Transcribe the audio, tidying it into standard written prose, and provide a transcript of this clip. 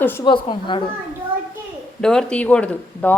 తుష్టు పోసుకుంటున్నాడు. Door తీయకూడదు.